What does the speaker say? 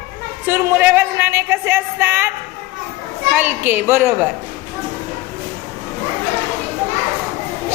चुरमुरे वजनाने कसे असतात? हलके, बरोबर.